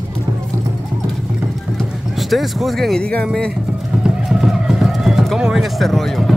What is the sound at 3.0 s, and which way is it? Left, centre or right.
Speech, left.